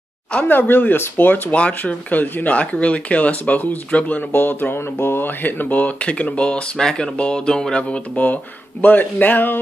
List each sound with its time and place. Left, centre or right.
0.5 s speech: left
1.5 s speech: left
4.3 s speech: left; by 8.0 s centre
8.8 s speech: left